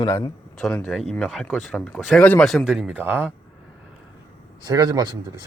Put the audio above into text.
한 저는 이제 임명할 것이라 믿고 세 가지 말씀드립니다. 세 가지 말씀드리세요.